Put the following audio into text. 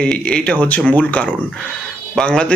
এইটা হচ্ছে মূল কারণ। বাংলাদেশ।